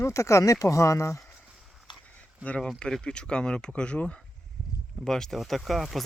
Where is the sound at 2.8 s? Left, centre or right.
Centre.